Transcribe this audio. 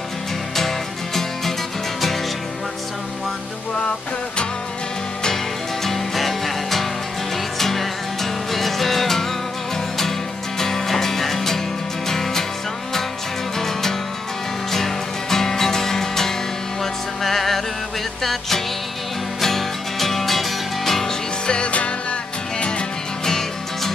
She wants someone to walk her home at night. Needs a man who is her own at night. Someone to hold on to. And what's the matter with that dream? She says I like candy canes.